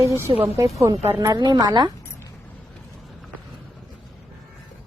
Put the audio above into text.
शुभम काही फोन करणार नाही मला.